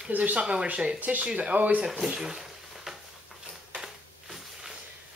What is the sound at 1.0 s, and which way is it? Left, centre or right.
Speech, right.